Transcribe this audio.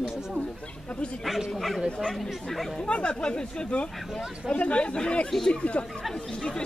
Mais c'est ça, hein. C'est ce qu'on voudrait pas, nous. Ah bah après, fais ce que veux.